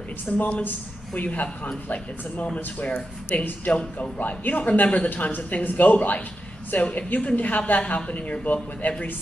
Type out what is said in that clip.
It's the moments where you have conflict. It's the moments where things don't go right. You don't remember the times that things go right. So if you can have that happen in your book with every